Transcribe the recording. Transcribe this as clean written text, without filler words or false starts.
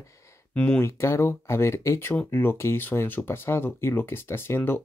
muy caro haber hecho lo que hizo en su pasado y lo que está haciendo.